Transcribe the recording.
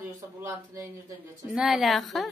Diyorsa bulantı neyi nereden geçer? Ne alaka?